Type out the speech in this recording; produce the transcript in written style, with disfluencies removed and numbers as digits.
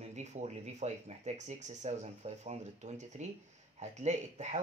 من V4 ل V5 محتاج 6523. هتلاقي التحول.